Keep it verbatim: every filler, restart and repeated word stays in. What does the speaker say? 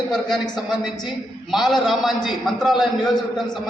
వర్గానికి సంబంధించి మాల రామాంజీ మంత్రాలయం నియోజకవర్గానికి సంబంధించి.